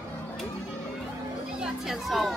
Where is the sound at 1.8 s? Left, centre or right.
Centre.